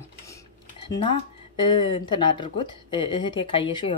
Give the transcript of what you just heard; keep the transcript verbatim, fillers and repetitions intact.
እና እንትን አድርጉት። እህቴ ካየሽው።